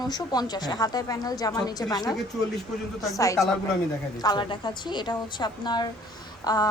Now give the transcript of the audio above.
950। হাতায় প্যানেল, জামা নিচে প্যানেল। 36 থেকে 44 পর্যন্ত থাকবে। কালারগুলো আমি দেখাই দিচ্ছি। কালার দেখাচ্ছি। এটা হচ্ছে আপনার।